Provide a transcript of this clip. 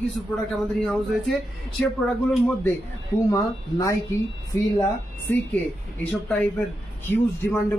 কিছু প্রোডাক্ট আমাদের in house হয়েছে। সে প্রোডাক্টগুলোর মধ্যে পুমা, নাইকি, ফিলা, সিকে এইসব টাইপের হিউজ ডিমান্ডেবল।